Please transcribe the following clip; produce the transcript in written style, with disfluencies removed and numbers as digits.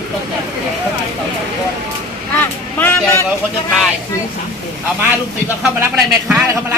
อ่ะมา แจกเราคนจะตาย เอามาลูกศิษย์เราเข้ามารับอะไรแม่ค้าเข้ามารับ